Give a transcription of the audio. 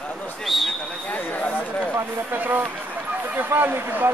Το κεφάλι ρε Πέτρο, το κεφάλι την μπάλα.